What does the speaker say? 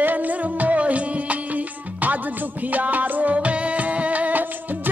निर्मोही, आज दुखिया रोवे।